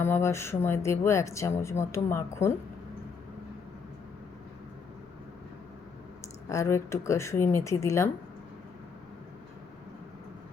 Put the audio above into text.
নামাবার সময় দেব 1 চামচ মতো মাখন। আরও একটু কসুরি মেথি দিলাম।